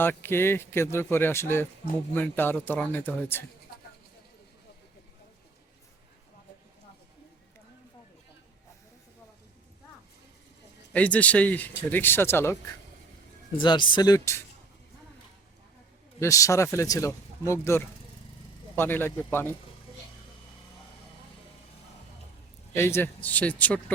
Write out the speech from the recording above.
কে কেন্দ্র করে আসলে মুভমেন্টটা আরো ত্বরান্বিত হয়েছে। এই যে সেই রিক্সা চালক, যার স্যালুট বেশ সারা ফেলেছিল, মুগ্ধর পানি লাগবে পানি। এই যে সেই ছোট্ট।